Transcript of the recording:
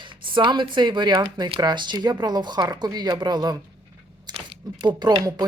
Саме цей варіант найкращий. Я брала в Харкові, я брала по промо по.